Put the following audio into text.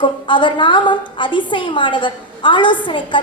அவர் நாமம் அதிசயமானவர், ஆலோசனை.